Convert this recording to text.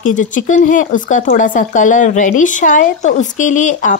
कि जो चिकन है उसका थोड़ा सा कलर रेडिश आए तो उसके लिए आप।